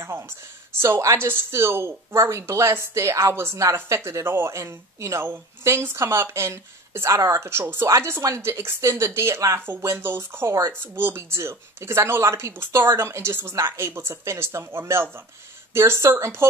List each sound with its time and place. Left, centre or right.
0.7 s speech: right